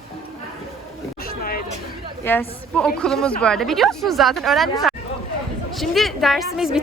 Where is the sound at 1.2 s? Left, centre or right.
Left.